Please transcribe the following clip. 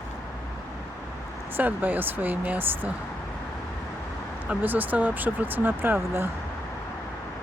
Zadbaj o swoje miasto, aby została przywrócona prawda.